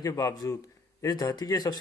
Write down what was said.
के बावजूद इस धरती के सबसे।